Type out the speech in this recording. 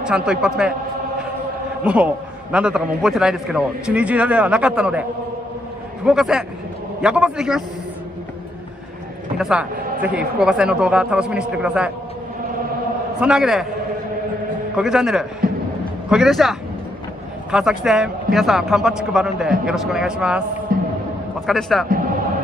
ちゃんと一発目、もう何だったかも覚えてないですけど、チュニジアではなかったので、福岡戦夜行バスで行きます。皆さんぜひ福岡戦の動画楽しみにしててください。そんなわけで小池チャンネル小池でした。川崎戦皆さん缶バッジ配るんでよろしくお願いします。お疲れでした。